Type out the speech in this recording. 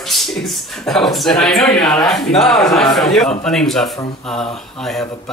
Jeez, that was it. I know you're not acting. No, no. My name's Ephraim. I have